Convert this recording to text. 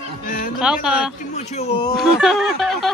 གའོ་ག། སྐྱིད་མོ་ཆོ་གོ།